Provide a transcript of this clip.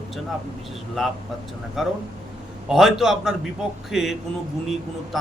হচ্ছে না, আপনি বিশেষ লাভ পাচ্ছেন না। কারণ হয়তো আপনার বিপক্ষে কোনো গুণী, কোনো